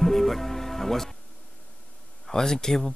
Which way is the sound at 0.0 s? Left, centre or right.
Centre.